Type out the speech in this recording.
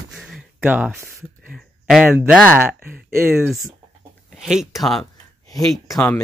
Goff. And that is hate comment.